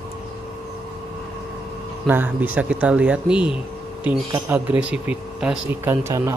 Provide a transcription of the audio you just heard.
Nah, bisa kita lihat nih tingkat agresivitas ikan channa